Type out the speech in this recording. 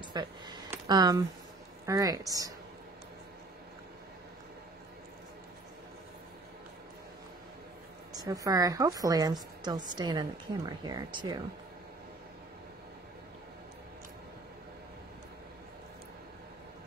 But, all right. So far, hopefully I'm still staying in the camera here too.